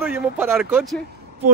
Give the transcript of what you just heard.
Y hemos parado el coche.